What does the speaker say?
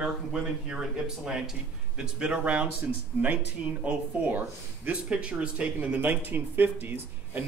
American Women here in Ypsilanti that's been around since 1904. This picture is taken in the 1950s, and